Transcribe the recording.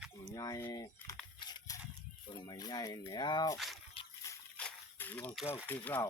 ต้นใหญ่ ต้นไม้ใหญ่แหล้ว อยู่บางเครื่องพริกเรา